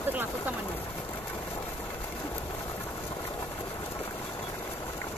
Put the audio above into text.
எடுத்துக்கலாம் சுத்தம் பண்ணி.